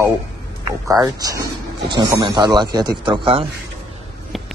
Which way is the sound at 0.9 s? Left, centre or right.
Centre.